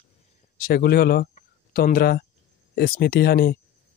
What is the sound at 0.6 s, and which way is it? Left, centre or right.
Speech, left.